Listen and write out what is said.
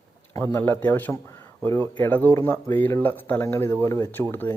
അത് നല്ല അത്യാവശ്യം ഒരു ഇടതൂർന്ന വെയിലുള്ള സ്ഥലങ്ങൾ ഇതുപോലെ വെച്ച് കൊടുത്തു.